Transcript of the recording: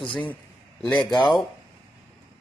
Legal.